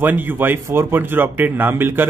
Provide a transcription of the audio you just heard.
One UI 4.0 update ना मिलकर।